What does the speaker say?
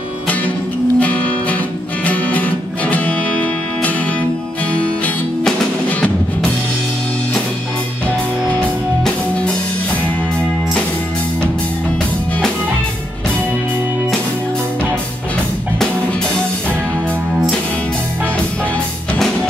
(no speech)